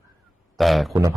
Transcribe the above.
แต่คุณ